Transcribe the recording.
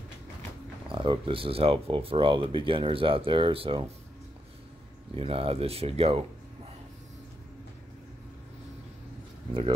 I hope this is helpful for all the beginners out there, so you know how this should go. There goes.